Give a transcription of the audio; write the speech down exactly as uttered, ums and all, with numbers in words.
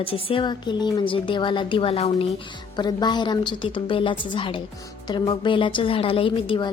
सेवा केली, म्हणजे देवाला दिवा लावणे. परत बाहेर आमच्या तिथं बेलाचं झाड आहे, तर मग बेलाच्या झाडालाही मी दिवा.